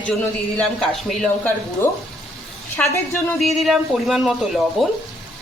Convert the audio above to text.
জন্য দিয়ে দিলাম কাশ্মীরি লঙ্কার গুঁড়ো, স্বাদের জন্য দিয়ে দিলাম পরিমাণ মতো লবণ।